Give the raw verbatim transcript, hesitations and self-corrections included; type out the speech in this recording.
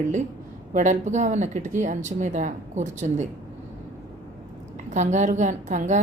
వెళ్ళి వెడల్పుగా ఉన్న కిటికీ అంచు మీద కూర్చుంది. కంగారుగా కంగారు.